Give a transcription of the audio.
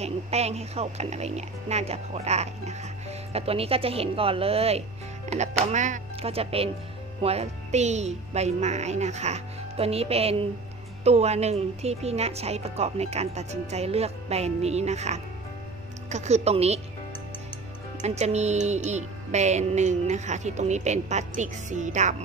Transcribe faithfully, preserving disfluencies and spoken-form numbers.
ข็งแป้งให้เข้ากันอะไรเงี้ยน่าจะพอได้นะคะแล้วตัวนี้ก็จะเห็นก่อนเลย อันดับต่อมาก็จะเป็นหัวตีใบไม้นะคะ ตัวนี้เป็นตัวหนึ่งที่พี่ณใช้ประกอบในการตัดสินใจเลือกแบรนด์นี้นะคะ ก็คือตรงนี้ มันจะมีอีกแบรนด์หนึ่งนะคะ ที่ตรงนี้เป็นพลาสติกสีดำ